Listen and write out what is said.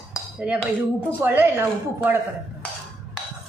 சரியா? இது உப்பு போடல, நான் உப்பு போட போகிறேன்.